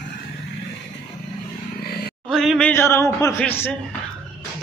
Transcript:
भाई मैं जा रहा हूँ ऊपर फिर से।